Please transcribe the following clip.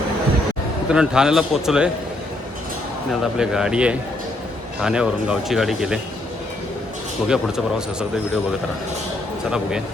मित्रांनो, ठाण्याला पोचलो आहे आणि आता आपली गाडी आहे ठाण्यावरून गावची गाडी केली. बघूया पुढचा प्रवास कसा होतो, व्हिडिओ बघत राहा. चला बघूया.